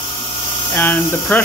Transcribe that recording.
And the pressure.